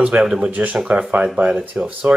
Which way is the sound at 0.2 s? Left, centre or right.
Centre.